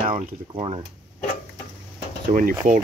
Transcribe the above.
Down to the corner. So when you fold